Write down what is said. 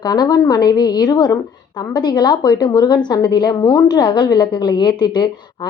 கணவன் மனைவி இருவரும் தம்பதிகளாக போயிட்டு முருகன் சன்னதியில் 3 அகல் விளக்குகளை ஏற்றிட்டு.